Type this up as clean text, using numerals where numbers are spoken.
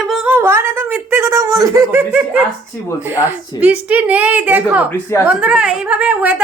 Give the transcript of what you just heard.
ভগবান, এত মিথ্যে কথা বলছে। বৃষ্টি আসছে বলছি, আসছে। বৃষ্টি নেই, দেখো বৃষ্টি আসছে। বন্ধুরা, এইভাবে ওয়েদার।